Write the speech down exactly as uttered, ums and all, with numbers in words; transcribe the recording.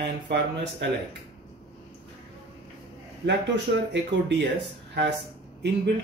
And farmers alike. Lactosure Eco D S has inbuilt